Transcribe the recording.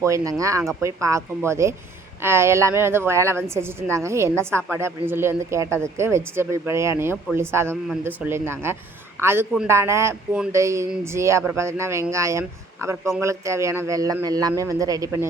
போயிருந்தேங்க. அங்கே போய் பார்க்கும்போதே எல்லாமே வந்து வேலை வந்து செஞ்சுட்டு இருந்தாங்க. என்ன சாப்பாடு அப்படின்னு சொல்லி வந்து கேட்டதுக்கு வெஜிடபிள் பிரியாணியும் புளி சாதமும் வந்து சொல்லியிருந்தாங்க. அதுக்கு உண்டான பூண்டு, இஞ்சி, அப்புறம் பார்த்திங்கன்னா வெங்காயம், அப்புறம் பொங்கலுக்கு தேவையான வெல்லம் எல்லாமே வந்து ரெடி பண்ணி.